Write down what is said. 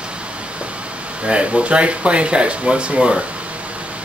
Alright, we'll try playing catch once more.